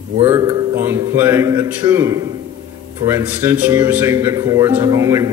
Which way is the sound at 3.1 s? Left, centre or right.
Centre.